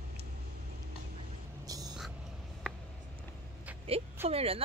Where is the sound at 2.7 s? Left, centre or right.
Centre.